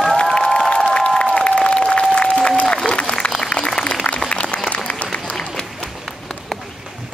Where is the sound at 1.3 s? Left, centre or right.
Left.